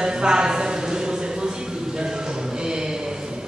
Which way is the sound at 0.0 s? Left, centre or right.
Centre.